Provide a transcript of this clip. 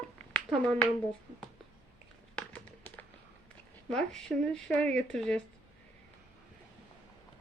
Tamamen bozdum. Bak şimdi şöyle getireceğiz.